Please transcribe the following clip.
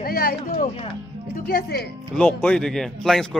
Aya, etu ki ase? Lok koi etu ke, flying squirrel.